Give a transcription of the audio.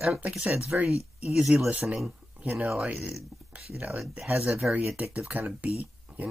Like I said, it's very easy listening. You know, it has a very addictive kind of beat.